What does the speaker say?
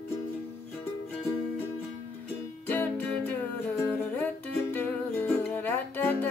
(no speech)